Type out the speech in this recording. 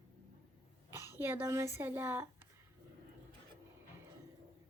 Ya da mesela.